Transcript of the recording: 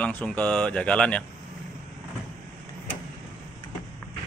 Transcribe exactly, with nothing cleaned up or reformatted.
Langsung ke jagalan ya.